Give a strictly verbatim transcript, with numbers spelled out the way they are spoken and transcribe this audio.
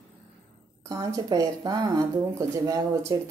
காஞ்ச பயிர் தான், அதுவும் கொஞ்சம் வேக வச்சு எடுத்து.